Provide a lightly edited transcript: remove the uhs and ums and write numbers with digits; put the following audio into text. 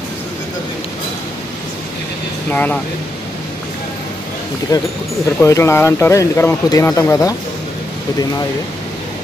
నానా ఇంటికాడ ఇక్కడ కోయిట్లో నాన్న అంటారు, ఇంటికాడ మనం పుదీనా అంటాం కదా, పుదీనా ఇది.